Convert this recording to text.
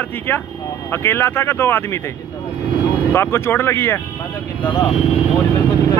थी क्या? अकेला था कि दो आदमी थे? तो आपको चोट लगी है? मैं तो अकेला था और मेरे को।